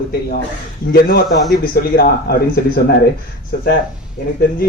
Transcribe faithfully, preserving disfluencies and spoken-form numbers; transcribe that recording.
தெரியும், இங்க இருந்து ஒருத்தன் வந்து இப்படி சொல்லிக்கிறான் அப்படின்னு சொல்லி சொன்னாரு. ஸோ சார், எனக்கு தெரிஞ்சு.